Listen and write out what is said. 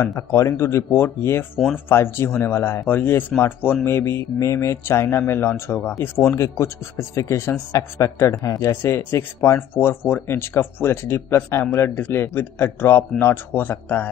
According to report ये phone 5G होने वाला है और ये स्मार्टफोन में भी मई में चाइना में लॉन्च होगा। इस फोन के कुछ स्पेसिफिकेशंस एक्सपेक्टेड हैं, जैसे 6.44 इंच का full HD plus AMOLED display with a drop notch हो सकता है।